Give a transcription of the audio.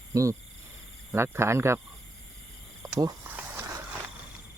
นี่ หลักฐานครับ โอ้